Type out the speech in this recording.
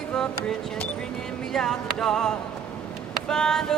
Bridge and bringing me out the dark. Find